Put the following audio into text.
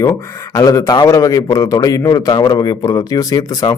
அல்லது தாவர வகை புரதத்தோட இன்னொரு தாவர வகை புரதத்தையோ சேர்த்து சாப்பிடும்.